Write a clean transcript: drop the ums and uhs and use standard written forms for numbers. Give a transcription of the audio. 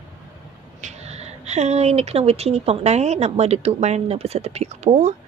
ហើយនៅក្នុងវិធីនេះផងដែរ ដើម្បីទទួលបាននូវប្រសិទ្ធភាពខ្ពស់។